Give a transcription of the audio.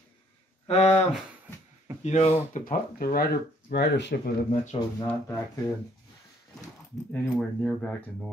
You know, the ridership of the Metro is not back to anywhere near back to normal.